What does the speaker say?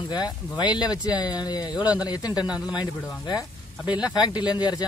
வயல்லே வச்சு எவ்வளோ இருந்தாலும் எத்தனை டன் இருந்தாலும் வாங்கிட்டு போயிடுவாங்க. அப்படி இல்லைன்னா ஃபேக்ட்ரிலேருந்து இறச்சி.